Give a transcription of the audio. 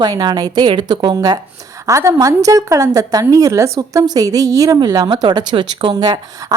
நாணயத்தை எடுத்துக்கோங்க. அதை மஞ்சள் கலந்த தண்ணீரில் சுத்தம் செய்து ஈரம் இல்லாமல் தொடச்சி வச்சுக்கோங்க.